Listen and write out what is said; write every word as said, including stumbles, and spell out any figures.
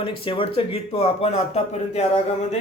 एक शेवटचं गीत पाहू आपण आतापर्यंत या रागामध्ये.